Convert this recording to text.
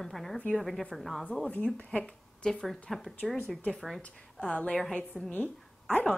Printer, if you have a different nozzle, if you pick different temperatures or different layer heights than me, I don't